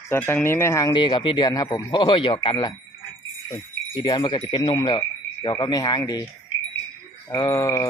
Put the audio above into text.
ส่วนทางนี้แม่หางดีกับพี่เดือนครับผมโอ้ยหยอกกันล่ะ พี่เดือนมันก็จะเป็นหนุ่มแล้วหยอกก็แม่หางดี เออ